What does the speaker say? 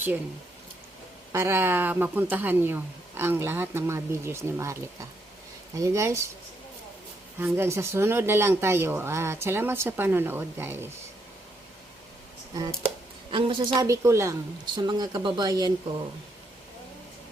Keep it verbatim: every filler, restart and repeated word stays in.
Para mapuntahan nyo ang lahat ng mga videos ni Maharlika. Kaya guys, hanggang sa sunod na lang tayo. At salamat sa panonood, guys. At ang masasabi ko lang sa mga kababayan ko,